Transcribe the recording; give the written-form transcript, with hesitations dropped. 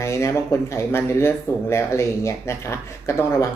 นะบางคนไขมันในเลือดสูงแล้วอะไรอย่างเงี้ยนะคะ ก็ต้องระวัง